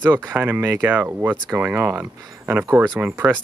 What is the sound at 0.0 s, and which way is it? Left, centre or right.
Speech, right.